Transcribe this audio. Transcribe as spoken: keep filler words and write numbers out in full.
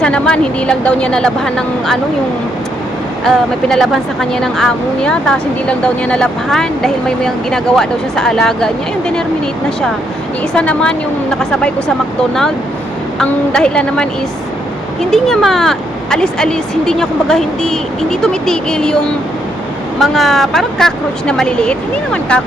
Naman, hindi lang daw niya nalabhan ng ano yung uh, may pinalabhan sa kanya ng amo niya, tapos hindi lang daw niya nalabhan dahil may, may ginagawa daw siya sa alaga niya, yung tinerminate na siya. Yung isa naman, yung nakasabay ko sa McDonald, ang dahilan naman is hindi niya ma alis-alis, hindi niya kumbaga hindi hindi tumitigil yung mga parang cockroach na maliliit, hindi naman cockroach.